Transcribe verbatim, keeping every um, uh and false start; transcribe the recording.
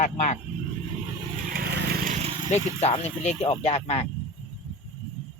ากมาก เลขสิบสามเนี่ยเป็นเลขที่ออกยากมาก